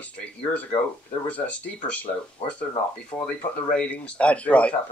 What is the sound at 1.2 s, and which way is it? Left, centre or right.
Speech, left.